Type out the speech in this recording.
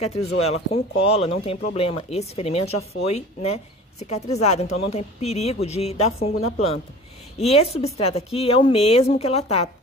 Cicatrizou ela com cola, não tem problema. Esse ferimento já foi, né, cicatrizado, então não tem perigo de dar fungo na planta. E esse substrato aqui é o mesmo que ela tá.